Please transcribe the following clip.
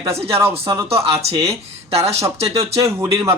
সাইপ্রাসে যারা অবস্থানরত আছে তারা সবচাইতে হচ্ছে হুডির।